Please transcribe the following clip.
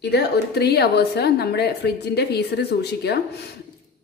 ഇത് ഒരു 3 അവേഴ്സ് നമ്മുടെ ഫ്രിഡ്ജിന്റെ ഫ്രീസറിൽ സൂക്ഷിക്കുക.